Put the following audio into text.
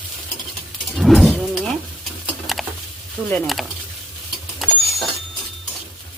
ভেজে নিয়ে তুলে নেব।